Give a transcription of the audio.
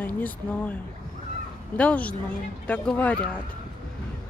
Не знаю. Должно, так говорят.